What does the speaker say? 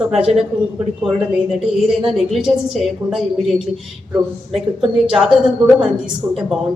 So ప్రజలకు ఇంకొకటి కోరడం ఏంటంటే, ఏదైనా నెగ్లిజెన్సీ చేయకుండా ఇమ్మీడియట్లీ ఇప్పుడు లైక్ కొన్ని జాగ్రత్తలు కూడా మనం తీసుకుంటే బాగుంటుంది.